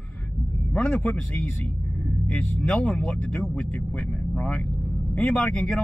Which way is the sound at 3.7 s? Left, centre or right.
Centre.